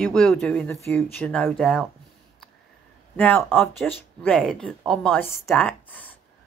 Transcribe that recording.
You will do in the future, no doubt. Now, I've just read on my stats.